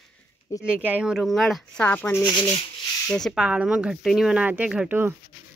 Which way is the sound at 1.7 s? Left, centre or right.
Left.